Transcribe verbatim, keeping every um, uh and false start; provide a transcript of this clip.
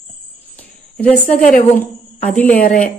രസകരവും അതിലേറെ.